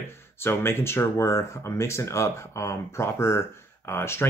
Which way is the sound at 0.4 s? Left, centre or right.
Left.